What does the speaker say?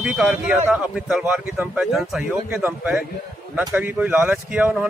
भी कार्य किया था अपनी तलवार के दम पे, जन सहयोग के दम पे, न कभी कोई लालच किया उन्होंने।